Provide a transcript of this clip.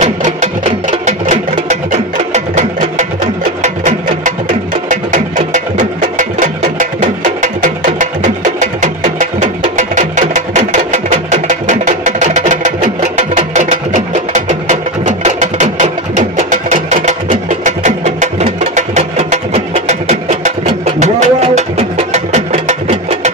Waaw waaw.